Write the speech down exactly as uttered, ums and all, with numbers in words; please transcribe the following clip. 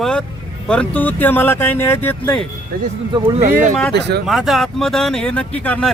परंतु ते मला काही न्याय देत नाही. त्याच्याशी तुमचं बोलणं झालेलं आहे मी माझं प्रत्यक्ष? माझं आत्मदहन हे नक्की करणार.